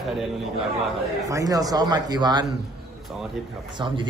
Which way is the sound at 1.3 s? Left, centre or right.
Centre.